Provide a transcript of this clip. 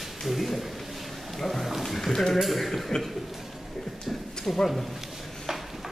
Devo dire? No. Domanda.